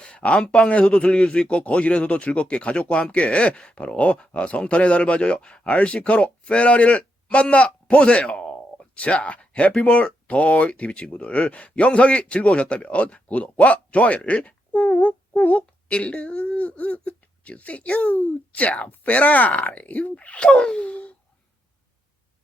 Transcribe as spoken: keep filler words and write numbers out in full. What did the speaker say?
안방에서도 즐길 수 있고 거실에서도 즐겁게 가족과 함께 바로 성탄의 달을 맞아요. 알씨카로 페라리를 만나보세요. 자, 해피몰 토이 티비 친구들, 영상이 즐거우셨다면 구독과 좋아요를 꾹꾹 눌러주세요. 자, 페라리.